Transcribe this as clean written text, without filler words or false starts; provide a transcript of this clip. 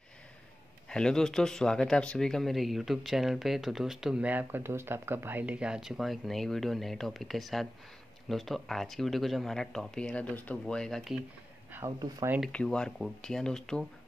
Hello दोस्तों, स्वागत है आप सभी का मेरे यूट्यूब चैनल पे। तो दोस्तों मैं आपका दोस्त आपका भाई लेके आ चुका हूँ एक नई वीडियो नए टॉपिक के साथ। दोस्तों आज की वीडियो का जो हमारा टॉपिक है दोस्तों वो आएगा कि how to find QR code। जी हाँ दोस्तों,